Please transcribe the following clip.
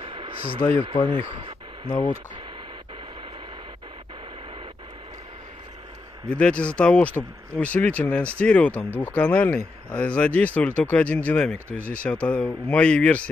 Создает помеху, наводку. Видать, из-за того, что усилитель, наверное, стерео там двухканальный, а задействовали только один динамик. То есть здесь вот, в моей версии.